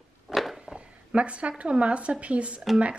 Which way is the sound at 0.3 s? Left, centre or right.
Right.